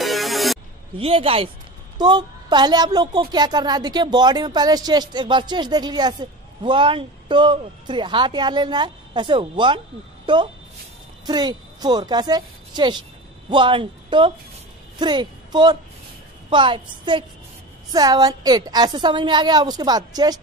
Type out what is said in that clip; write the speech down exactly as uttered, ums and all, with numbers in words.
ये गाइस तो पहले आप लोग को क्या करना है, देखिए बॉडी में पहले चेस्ट, एक बार चेस्ट देख लीजिए ऐसे one two three, हाथ यहाँ लेना है ऐसे one two three four, कैसे chest one two three four five six seven eight, ऐसे समझ में आ गया। अब उसके बाद चेस्ट।